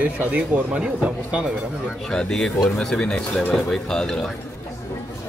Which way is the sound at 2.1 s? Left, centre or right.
Centre.